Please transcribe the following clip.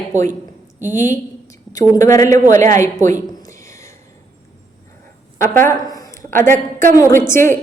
ആയിപ്പോയി, ഈ ചൂണ്ടുവിരൽ പോലെ ആയിപ്പോയി. അപ്പം അതൊക്കെ മുറിച്ച്.